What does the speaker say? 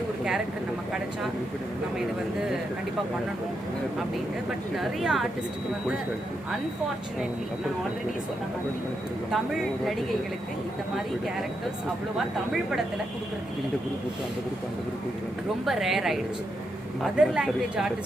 ஒரு கேரக்டர் நம்ம கிடைச்சா நம்ம இது வந்து கண்டிப்பாக பண்ணணும் அப்படின்ட்டு. பட் நிறைய ஆர்டிஸ்ட்டுக்கு வந்து அன்ஃபார்ச்சுனேட்லி, நான் ஆல்ரெடி சொன்ன மாதிரி, தமிழ் நடிகைகளுக்கு இந்த மாதிரி கேரக்டர்ஸ் அவ்வளோவா தமிழ் படத்தில் கொடுக்குறது இல்லை. இந்த குரூப் விட்டு அந்த குரூப், அந்த குரூப். ரொம்ப ரேர் ஆயிடுச்சு. Other language artist.